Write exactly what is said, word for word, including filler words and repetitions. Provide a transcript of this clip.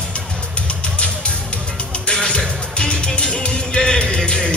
Then I said, mm-mm-mm, yeah.